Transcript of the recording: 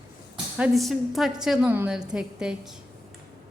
Hadi şimdi takacaksın onları tek tek.